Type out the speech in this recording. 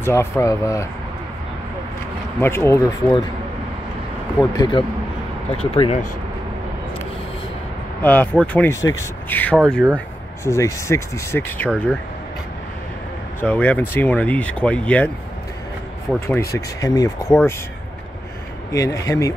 Off of a much older Ford pickup. It's actually pretty nice. 426 Charger. This is a 66 Charger. So we haven't seen one of these quite yet. 426 Hemi, of course, in Hemi.